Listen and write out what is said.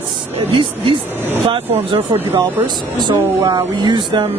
These platforms are for developers, so we use them.